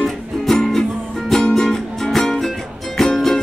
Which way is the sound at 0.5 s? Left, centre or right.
Centre.